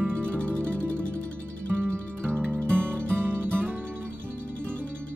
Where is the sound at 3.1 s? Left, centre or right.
Right.